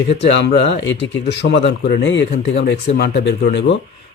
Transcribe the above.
এক্ষেত্রে আমরা এটিকে একটু সমাধান করে নেই। এখান থেকে আমরা এক্সের মানটা বের করে নেব।